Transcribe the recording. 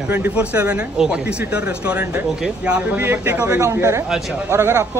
24/7 है, 40 seater restaurant है। यहाँ पे भी एक take away counter है। अच्छा। और अगर आपको